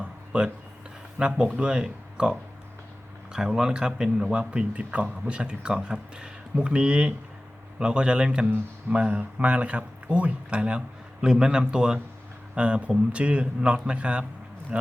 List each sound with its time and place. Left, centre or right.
0.0 s a sound: centre
1.2 s speech: centre
3.3 s speech: centre